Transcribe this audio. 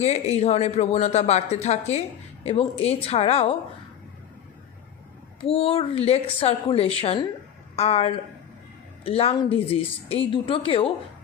এই ধরনের প্রবণতা বাড়তে থাকে। এবং এছাড়াও poor leg circulation আর লাং ডিজিজ, এই দুটোকেও।